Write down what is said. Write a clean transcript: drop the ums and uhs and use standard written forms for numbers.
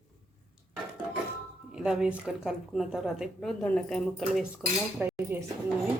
ఇలా వేసుకొని కలుపుకున్న తర్వాత ఇప్పుడు దొండకాయ ముక్కలు వేసుకుందాం, ఫ్రై చేసుకున్నవి.